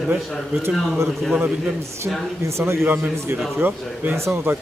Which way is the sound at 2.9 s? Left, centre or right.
Right.